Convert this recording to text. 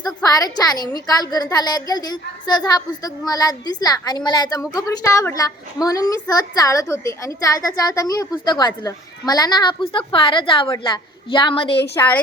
पुस्तक फारच छान आहे. मी काल ग्रंथालयात गेलते, सहज हा पुस्तक मला दिसला आणि मला याचा मुखपृष्ठ आवडला, म्हणून मी सहज चाळत होते आणि चाळता चाळता मी हे पुस्तक वाचलं. मला ना हा पुस्तक फारच आवडला. यामध्ये शाळेत.